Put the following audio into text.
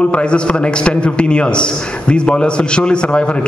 Prices for the next 10-15 years. These boilers will surely survive for at